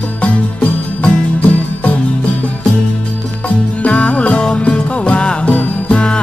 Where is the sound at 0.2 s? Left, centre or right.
Left.